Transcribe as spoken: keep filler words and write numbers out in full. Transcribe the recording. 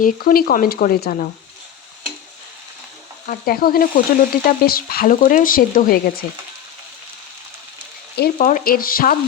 এক্ষুনি কমেন্ট করে জানাও। আর দেখো, এখানে কচুরলতিটা বেশ ভালো করেও সেদ্ধ হয়ে গেছে। এরপর এর স্বাদ।